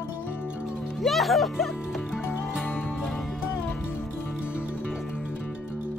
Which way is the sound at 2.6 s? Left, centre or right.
Left.